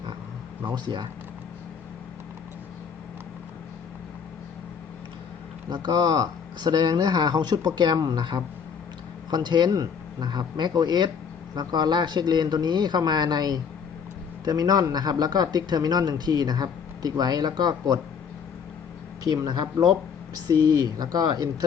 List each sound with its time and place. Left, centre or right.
0.6 s speech: right
5.6 s speech: right
19.2 s speech: right